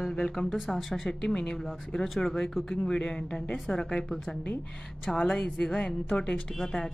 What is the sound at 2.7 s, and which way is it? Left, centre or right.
Speech, centre.